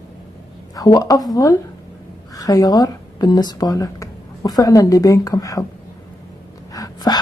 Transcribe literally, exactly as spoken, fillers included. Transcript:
هو أفضل خيار بالنسبة لك، وفعلا اللي بينكم حب.